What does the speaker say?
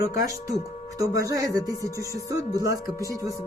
40 штук. Хто бажає за 1600, будь ласка, пишіть в особистий.